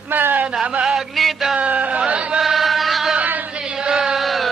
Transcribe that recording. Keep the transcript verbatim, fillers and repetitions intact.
नामाग्नित.